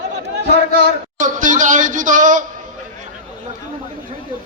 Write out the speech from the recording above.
সরকার কর্তৃক আয়োজিত।